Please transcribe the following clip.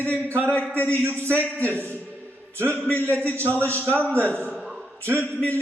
Karakteri yüksektir. Türk milleti çalışkandır. Türk milleti.